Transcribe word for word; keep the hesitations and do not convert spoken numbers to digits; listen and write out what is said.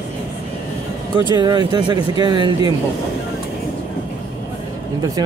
Coche de larga distancia que se quedan en el tiempo. Impresionante.